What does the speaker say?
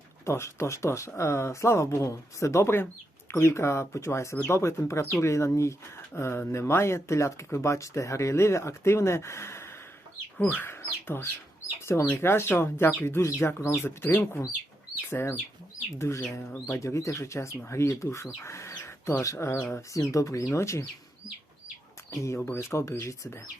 Тож, слава Богу, все добре. Корівка почуває себе добре, температури на ній немає. Телятки, як ви бачите, грайливе, активне. Ух, тож, всього вам найкращого. Дякую, дуже дякую вам за підтримку. Це дуже бадьорить, якщо чесно, гріє душу. Тож, всім доброї ночі і обов'язково бережіть себе.